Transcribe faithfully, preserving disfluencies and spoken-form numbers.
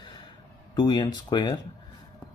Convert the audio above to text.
two n square.